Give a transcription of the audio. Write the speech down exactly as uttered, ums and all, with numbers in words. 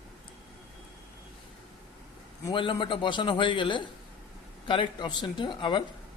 Mobile নাম্বারটা বসানো হয়ে গেলে কারেক্ট অপশানটা আবার।